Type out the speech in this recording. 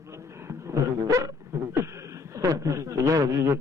Signore,